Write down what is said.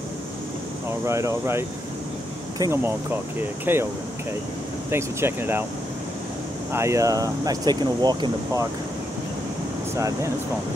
All right, all right. King of Mongkok here, KOMK. Thanks for checking it out. I'm taking a walk in the park. Decided, man, this phone.